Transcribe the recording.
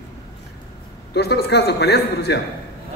То, что рассказываю, полезно, друзья?